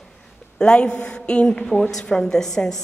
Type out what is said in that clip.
Live input from the sensor.